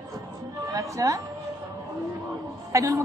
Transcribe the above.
عرفت شلون؟ حلو.